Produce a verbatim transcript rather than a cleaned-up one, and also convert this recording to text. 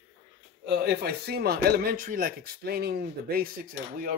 Uh, if I seem uh, elementary, like explaining the basics that we